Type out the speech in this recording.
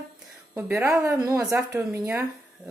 Убирала. Ну, а завтра у меня